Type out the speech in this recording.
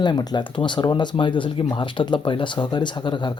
नाही म्हटलं तर तुम्हाला सर्वांनाच माहीत असेल की महाराष्ट्रातला पहिला सहकारी साखर कारखाना.